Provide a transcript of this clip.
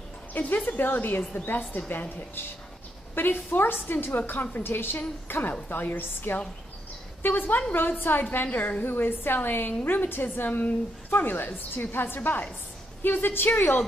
Invisibility is the best advantage. But if forced into a confrontation, come out with all your skill. There was one roadside vendor who was selling rheumatism formulas to passerbys. He was a cheery old